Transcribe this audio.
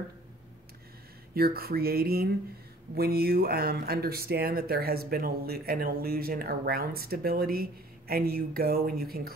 You're creating when you understand that there has been an illusion around stability, and you go and you can